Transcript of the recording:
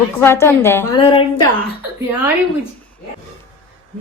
Book ಬಾತೊಂದೆ. ಮಲರಂಡ ಯಾರಿ ಮುಜಿ.